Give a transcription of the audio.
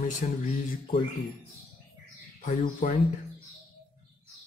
Summation V is equal to 5.